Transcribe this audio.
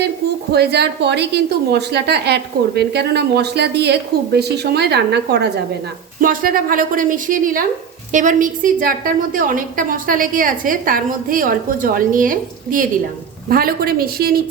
Cook হয়ে যাওয়ার পরে কিন্তু মশলাটা অ্যাড করবেন, কেননা মশলা দিয়ে খুব বেশি সময় রান্না করা যাবে না। মশলাটা ভালো করে মিশিয়ে নিলাম। এবার মিক্সির জারটার মধ্যে অনেকটা মশলা লেগে আছে, তার মধ্যেই অল্প জল নিয়ে দিয়ে দিলাম। ভালো করে মিশিয়ে নিচ্ছি।